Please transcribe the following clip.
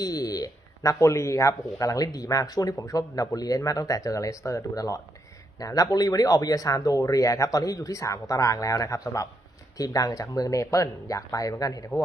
ที่นาโปลีครับโอ้โหกำลังเล่นดีมาก ช่วงที่ผมชอบนาโปลีเล่นมากตั้งแต่เจอเลสเตอร์ดูตลอด นะนาโปลีวันนี้ออกไปเยือนซามโดเรียครับตอนนี้อยู่ที่ 3 ของตารางแล้วนะครับสำหรับทีมดังจากเมืองเนเปิลอยากไปเหมือนกันเห็นเขา